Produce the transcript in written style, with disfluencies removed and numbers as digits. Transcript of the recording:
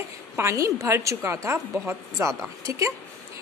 पानी भर चुका था बहुत ज़्यादा, ठीक है।